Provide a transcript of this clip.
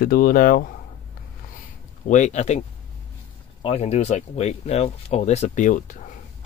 To do now? Wait, I think all I can do is like wait now. Oh, there's a build.